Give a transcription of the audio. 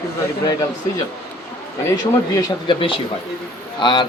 Bridal season, মানে এই সময় বিয়ের সাথীটা বেশি হয়। আর